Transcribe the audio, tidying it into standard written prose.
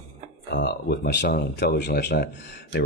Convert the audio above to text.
with my son on television last night. They were